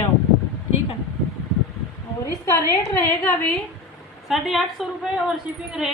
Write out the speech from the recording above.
आओ, ठीक है। और इसका रेट रहेगा भी 850 रुपये और शिपिंग।